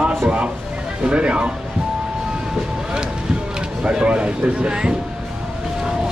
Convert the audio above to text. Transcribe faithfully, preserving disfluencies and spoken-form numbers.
无啊，有咩鸟？来过来，谢谢。